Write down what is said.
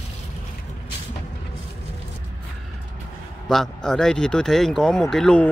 Vâng, ở đây thì tôi thấy anh có một cái lô.